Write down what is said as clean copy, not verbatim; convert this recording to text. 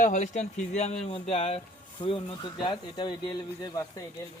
Holstein ফ্রিজিয়ানের মধ্যে আর খুবই উন্নত জাত, এটাও এডিএল বীজের বাচ্চা, এডিএল।